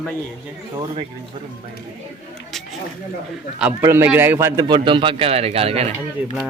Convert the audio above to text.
சோறு வைக்கிறேன். அப்பளம் வைக்கிறாங்க 10 பொருத்தம் பக்கம் வேறு இருக்காளுங்க. 5.